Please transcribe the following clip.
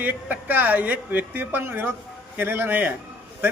1% एक व्यक्ती पण विरोध केलेला नाही आहे.